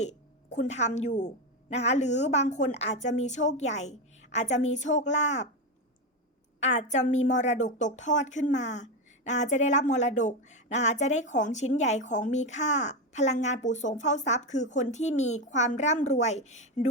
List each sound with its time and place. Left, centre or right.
0.5 s a woman's voice: left
6.6 s a woman's voice: left